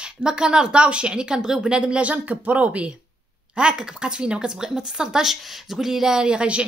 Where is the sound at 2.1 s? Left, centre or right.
Right.